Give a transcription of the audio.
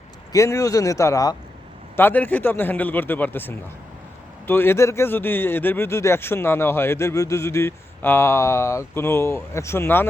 কেন্দ্রীয় যে নেতারা, তাদেরকেই তো আপনি হ্যান্ডেল করতে পারতেছেন না। তো এদের বিরুদ্ধে যদি অ্যাকশন না নেওয়া হয়, এদের বিরুদ্ধে যদি কোনো অ্যাকশন না।